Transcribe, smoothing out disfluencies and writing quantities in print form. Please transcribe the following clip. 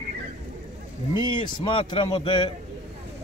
Mi smatramo da je